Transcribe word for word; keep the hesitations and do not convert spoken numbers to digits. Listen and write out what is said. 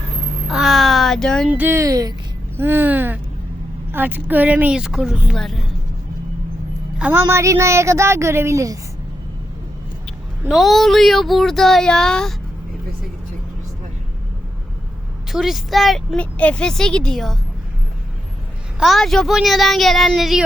Aa, döndük. Hı. Artık göremeyiz kruzları. Ama marinaya kadar görebiliriz. Ne oluyor burada ya? Efes'e gidecek turistler. Turistler mi- Efes'e gidiyor. Aa, Japonya'dan gelenleri.